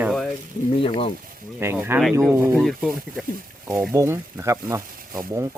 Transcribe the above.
มีอย่างว่าง แป๋งฮังอยู่ก่อบงนะครับเนาะ ก่อบง